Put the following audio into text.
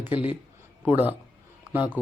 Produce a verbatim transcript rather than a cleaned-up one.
వెళ్ళి కూడా నాకు.